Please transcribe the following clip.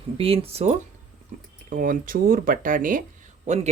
Beans, ಒಂಚೂರು ಬಟಾಣಿ, ಒಂದು.